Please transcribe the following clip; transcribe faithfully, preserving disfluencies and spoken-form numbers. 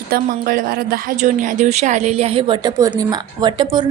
आता मंगळवार दहा जून या दिवशी आलेली आहे वटपौर्णिमा. वटपौर्णिमा.